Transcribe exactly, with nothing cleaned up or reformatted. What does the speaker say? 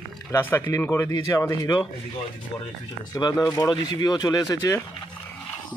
রাস্তা ক্লিন করে দিয়েছে আমাদের হিরো। এবার বড় জেসিবিও চলে এসেছে।